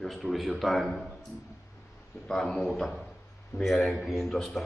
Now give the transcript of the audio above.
Jos tulisi jotain muuta mielenkiintoista.